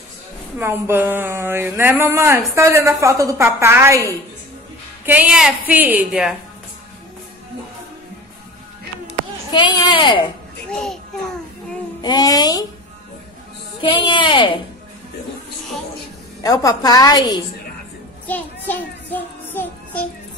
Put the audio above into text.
Tomar um banho, né, mamãe? Você tá olhando a foto do papai? Quem é, filha? Quem é? Hein? Quem é? É o papai?